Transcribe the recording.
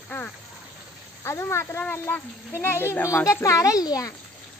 ആ, അത് മാത്രമല്ല, പിന്നെ ഈ മീനിന്റെ തലയില്ല.